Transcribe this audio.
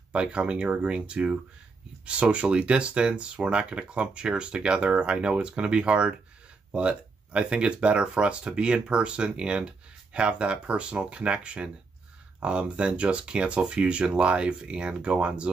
By coming, you're agreeing to socially distance. We're not going to clump chairs together. I know it's going to be hard, but I think it's better for us to be in person and have that personal connection than just cancel FusionLive and go on Zoom.